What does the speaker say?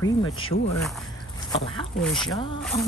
Premature flowers, y'all.